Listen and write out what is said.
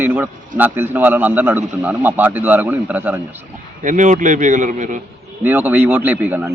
నేను కూడా నాకు తెలిసిన వాళ్ళని అందరిని అడుగుతున్నాను. మా పార్టీ ద్వారా కూడా మేము ప్రచారం చేస్తున్నాం. ఎన్ని ఓట్లు వేయగలరు మీరు? నేను ఒక 1000 ఓట్లు వేయగలను.